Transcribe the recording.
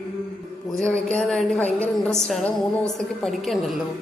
പൂജ വയ്ക്കാനായിട്ട് ഭയങ്കര ഇൻട്രസ്റ്റാണ്. 3 ദിവസത്തേക്ക് പഠിക്കണ്ടല്ലോ.